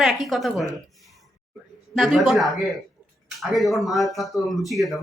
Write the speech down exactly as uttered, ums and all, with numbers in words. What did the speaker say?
একই কথা বলো না তুমি। আগে আগে যখন মা থাকতো তখন লুচি খেতাম।